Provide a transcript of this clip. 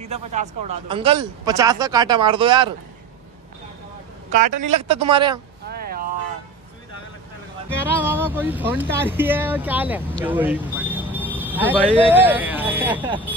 सीधा 50 का उड़ा दो। अंकल 50 का कांटा मार दो यार, कांटा नहीं लगता तुम्हारे यहाँ? अरे यार कह रहा मामा कोई फोन आ रही है और क्या ले भाई।